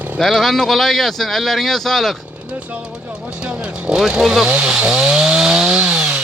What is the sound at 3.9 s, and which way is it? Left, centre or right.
Speech, centre.